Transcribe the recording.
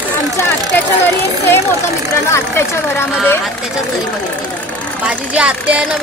आमच्या आत्याच्या घरी सेम होता मित्रांनो, आत्याच्या घरामध्ये. आत्याच्याच घरी बघितलेलं. माझी जी आत्या आहे ना.